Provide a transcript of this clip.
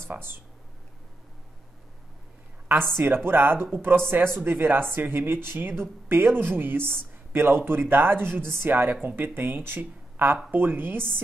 Fácil. A ser apurado, o processo deverá ser remetido pelo juiz, pela autoridade judiciária competente, à Polícia.